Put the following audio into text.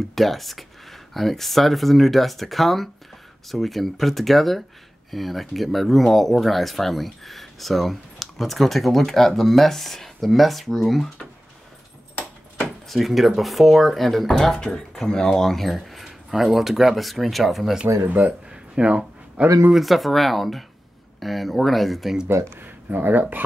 Desk. I'm excited for the new desk to come so we can put it together and I can get my room all organized finally. So let's go take a look at the mess room so you can get a before and an after coming along here. All right, we'll have to grab a screenshot from this later, but you know, I've been moving stuff around and organizing things, but you know, I got